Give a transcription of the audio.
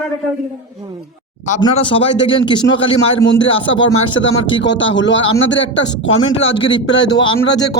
আপনারা সবাই দেখলেন কৃষ্ণকালী মায়ের মন্দিরে আসার পর মায়ের সাথে আমার কী কথা হলো। আর আপনাদের একটা কমেন্টের আজকে রিপ্লাই দেবো। আপনারা যে